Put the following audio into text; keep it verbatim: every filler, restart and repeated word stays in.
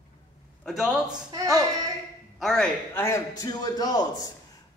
Adults? Hey. Oh, all right. I have two adults.